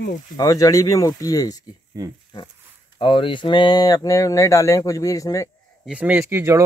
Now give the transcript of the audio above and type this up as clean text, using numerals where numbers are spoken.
और जड़ी भी मोटी है इसकी। हाँ। और इसमें अपने नहीं डाले हैं कुछ भी इसमें, जिसमें इसकी जड़ों।